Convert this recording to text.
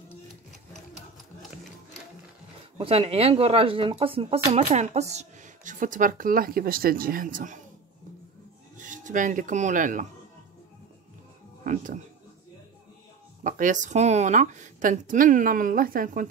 وتنعيا نقول راجلي نقص نقص وما تنقصش. شوفوا تبارك الله كيفاش تتجي هانتوما، تبان لكم ولا لا؟ هانتوما باقية سخونة. تنتمنى من الله تنكون.